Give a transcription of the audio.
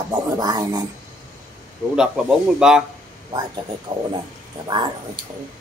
43 anh em. Củ đặt là 43. Quá cho cái củ này, cho bá rồi cái củ.